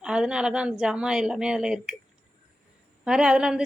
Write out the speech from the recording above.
அதனால தான் அந்த ஜாமான் எல்லாமே அதில் இருக்குது. மாதிரி அதில் வந்து.